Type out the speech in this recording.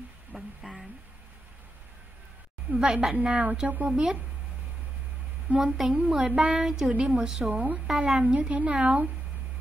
Bằng 8. Vậy bạn nào cho cô biết, muốn tính 13 trừ đi một số, ta làm như thế nào?